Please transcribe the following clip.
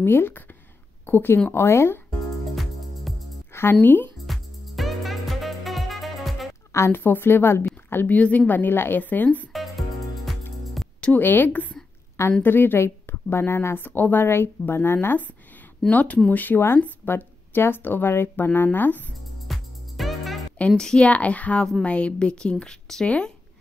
Milk, cooking oil, honey, and for flavor I'll be using vanilla essence, 2 eggs, and 3 ripe bananas, overripe bananas, not mushy ones, but just overripe bananas. And here I have my baking tray.